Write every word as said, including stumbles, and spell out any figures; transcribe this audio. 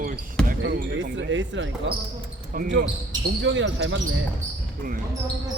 어이씨, 날카로운데 에이스, 방금. 에이스라니까. 방금. 동주, 동주 형이랑 잘 맞네. 그러네.